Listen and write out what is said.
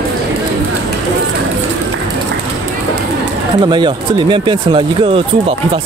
看到没有？这里面变成了一个珠宝批发。